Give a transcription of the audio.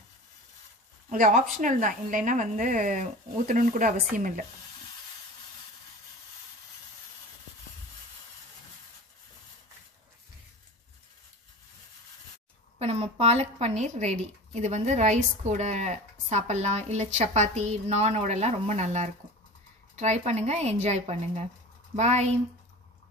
இது ஆப்ஷனல் தான், இல்லைன்னா வந்து ஊற்றணும்னு கூட அவசியம் இல்லை. இப்போ நம்ம பாலக் பன்னீர் ரெடி. இது வந்து ரைஸ் கூட சாப்பிட்லாம், இல்லை சப்பாத்தி நானோடலாம் ரொம்ப நல்லாயிருக்கும். ட்ரை பண்ணுங்கள், என்ஜாய் பண்ணுங்கள். பாய்.